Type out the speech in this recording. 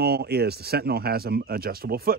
Is the Sentinel has an adjustable foot.